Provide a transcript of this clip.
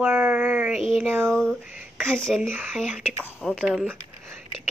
Or, you know, cousin. I have to call them.